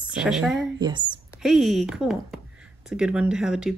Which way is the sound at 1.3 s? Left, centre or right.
Centre.